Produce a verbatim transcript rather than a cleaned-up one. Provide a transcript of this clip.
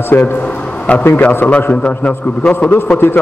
Said, I think Olashore International School, because for those forty-eight